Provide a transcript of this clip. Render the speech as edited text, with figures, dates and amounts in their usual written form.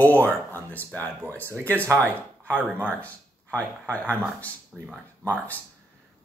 4 on this bad boy. So it gets high remarks, high marks, remarks, marks.